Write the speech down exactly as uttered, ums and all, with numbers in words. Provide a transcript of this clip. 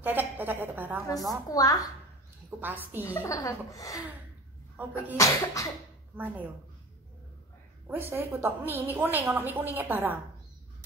Tetek tetek tetek barang Terus ngono. Kuah. Iku pasti. Apa iki? Mana yo? Wis, iku tok, mie, mie kuning, ono mie kuningnya barang.